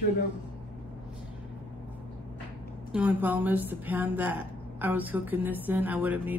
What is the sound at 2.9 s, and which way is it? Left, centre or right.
Speech, centre.